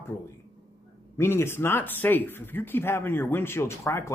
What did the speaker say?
Meaning it's not safe. If you keep having your windshields crack